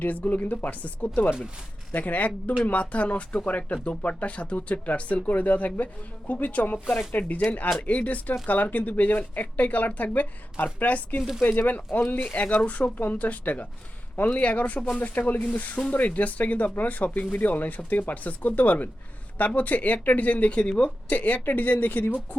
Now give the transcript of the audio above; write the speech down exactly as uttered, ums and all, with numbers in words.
ড্রেসগুলো কিন্তু পারচেস করতে পারবেন। দেখেন, একদমই মাথা নষ্ট করা একটা দোপাট্টা, সাথে হচ্ছে টার্সেল করে দেওয়া থাকবে। খুবই চমৎকার একটা ডিজাইন। আর এই ড্রেসটার কালার কিন্তু পেয়ে যাবেন, একটাই কালার থাকবে। আর প্রাইস কিন্তু পেয়ে যাবেন অনলি এগারোশো পঞ্চাশ টাকা। অনলি এগারোশো পঞ্চাশ টাকা হলে কিন্তু সুন্দর এই ড্রেসটা কিন্তু আপনারা shopping video online shop থেকে পারচেস করতে পারবেন। তারপর হচ্ছে একটা ডিজাইন দেখিয়ে দিব, হচ্ছে একটা ডিজাইন দেখিয়ে দিব। খুব।